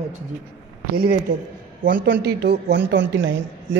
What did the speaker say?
Hg. Elevated 120 to 129.